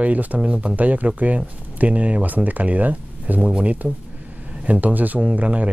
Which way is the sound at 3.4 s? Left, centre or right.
Right.